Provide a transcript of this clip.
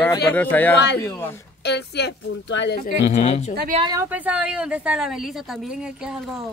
Van a perderse allá. Él sí es puntual, ese muchacho. También habíamos pensado ahí donde está la Melissa también, es que es algo.